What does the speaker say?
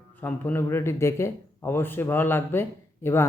সম্পূর্ণ ভিডিওটি দেখে অবশ্যই ভালো লাগবে এবং।